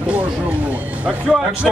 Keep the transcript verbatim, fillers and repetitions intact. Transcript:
Боже мой. Так что.